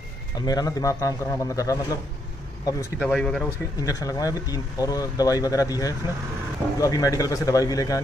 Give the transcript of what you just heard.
अब मेरा ना दिमाग काम करना बंद कर रहा है, मतलब अब उसकी दवाई वगैरह, उसके इंजेक्शन लगवाए अभी 3 और दवाई वगैरह दी है इसने, जो अभी मेडिकल पे से दवाई भी लेके आनी।